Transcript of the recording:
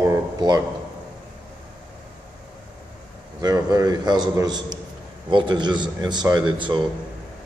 Plug. There are very hazardous voltages inside it, so.